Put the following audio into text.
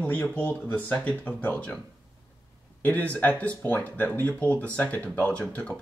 Leopold II of Belgium. It is at this point that Leopold II of Belgium took a